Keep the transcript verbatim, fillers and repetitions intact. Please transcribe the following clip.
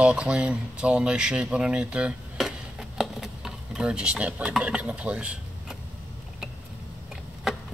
All clean. It's all in nice shape underneath there. The guard just snap right back into place.